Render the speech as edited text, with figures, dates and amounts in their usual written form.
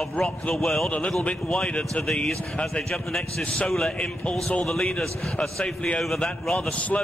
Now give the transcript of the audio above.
Rock the World, a little bit wider to these as they jump. The next is Solar Impulse. All the leaders are safely over that, rather slow.